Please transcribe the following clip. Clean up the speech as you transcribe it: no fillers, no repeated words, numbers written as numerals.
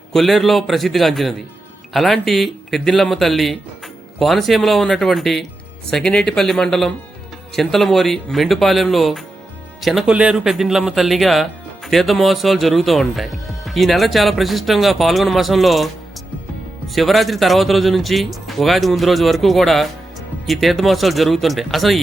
కొల్లేరులో ప్రసిద్ధిగాంచినది. అలాంటి పెద్దింట్లమ్మ తల్లి కోనసీమలో ఉన్నటువంటి సఖినేటిపల్లి మండలం చింతలమోరి మెండుపాలెంలో చిన్నకొల్లేరు పెద్దింట్లమ్మ తల్లిగా తీర్థ మహోత్సవాలు జరుగుతూ ఉంటాయి. ఈ నెల చాలా ప్రశిష్టంగా పాల్గొన మాసంలో శివరాత్రి తర్వాత రోజు నుంచి ఉగాది ముందు రోజు వరకు కూడా ఈ తీర్థ మహోత్సవాలు జరుగుతుంటాయి. అసలు